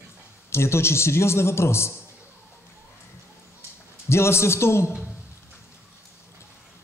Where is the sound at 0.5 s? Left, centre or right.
Left.